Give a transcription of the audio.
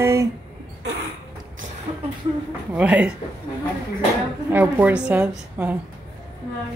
What? Oh, Port of Subs? Wow.